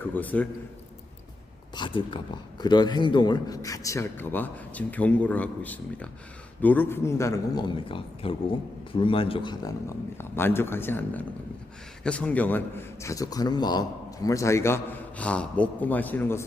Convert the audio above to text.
그것을 받을까봐, 그런 행동을 같이 할까봐 지금 경고를 하고 있습니다. 노를 품는다는 건 뭡니까? 결국은 불만족하다는 겁니다. 만족하지 않는다는 겁니다. 그러니까 성경은 자족하는 마음, 정말 자기가 먹고 마시는 것을